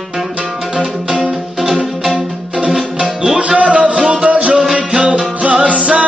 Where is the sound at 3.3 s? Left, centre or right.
Right.